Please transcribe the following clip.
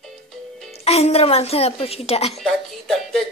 Enderman se nepočítá. Tati, tak teď.